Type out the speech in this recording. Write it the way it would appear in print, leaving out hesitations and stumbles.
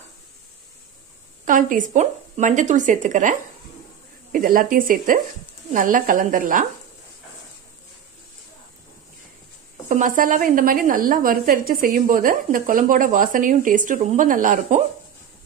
1/4 teaspoon மஞ்சத்தூள் சேர்த்துக்கிறேன். இது எல்லாத்தையும் சேர்த்து நல்லா கலந்துடலாம். இப்போ மசாலாவை இந்த மாதிரி நல்லா வறுத்தரைச்சு செய்யும் போது இந்த குழம்போட வாசனையும் டேஸ்ட்டும் ரொம்ப நல்லா இருக்கும்.